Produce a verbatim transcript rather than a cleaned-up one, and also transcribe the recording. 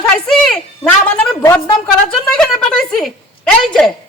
পাঠাইছি না আমার নামে বদনাম করার জন্য এখানে পাঠাইছি? এই যে।